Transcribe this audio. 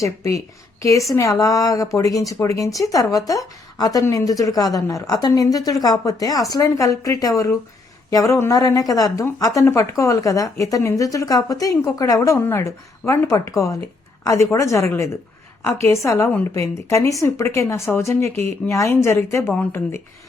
చెప్పి కేసుని అలాగ పొడిగించి పొడిగించి తర్వాత అతను నిందితుడు కాదన్నారు. అతను నిందితుడు కాకపోతే అసలైన కల్ప్రిట్ ఎవరు? ఎవరో ఉన్నారనే కదా అర్థం. అతన్ని పట్టుకోవాలి కదా. ఇతను నిందితుడు కాకపోతే ఇంకొకడు ఎవడో ఉన్నాడు, వాడిని పట్టుకోవాలి. అది కూడా జరగలేదు. ఆ కేసు అలా ఉండిపోయింది. కనీసం ఇప్పటికైనా సౌజన్యకి న్యాయం జరిగితే బాగుంటుంది.